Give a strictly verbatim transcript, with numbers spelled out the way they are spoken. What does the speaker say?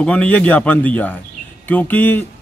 लोगों ने ये ज्ञापन दिया है क्योंकि।